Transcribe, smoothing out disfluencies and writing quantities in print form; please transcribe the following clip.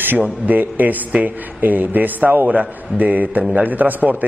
De esta obra de terminal de transporte.